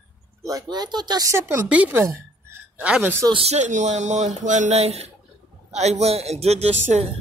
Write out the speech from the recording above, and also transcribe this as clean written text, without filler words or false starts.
Like, well, I thought that shit been beeping. I've been so shitting one night. I went and did this shit.